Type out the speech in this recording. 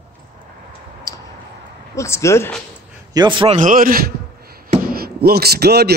Looks good. Your front hood looks good.